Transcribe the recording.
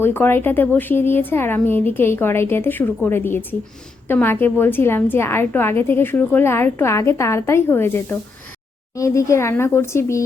ওই কড়াইটাতে বসিয়ে দিয়েছে, আর আমি এদিকে এই কড়াইটাতে শুরু করে দিয়েছি। তো মাকে বলছিলাম যে আর একটু আগে থেকে শুরু করলে আর একটু আগে তাড়াতাড়ি হয়ে যেত। এদিকে রান্না করছি।